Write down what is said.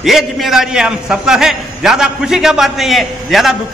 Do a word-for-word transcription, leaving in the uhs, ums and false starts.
ये जिम्मेदारी हम सबका है। ज्यादा खुशी का बात नहीं है, ज्यादा दुख।